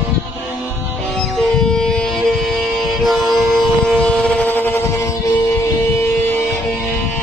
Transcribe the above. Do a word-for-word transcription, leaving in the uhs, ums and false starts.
(no speech)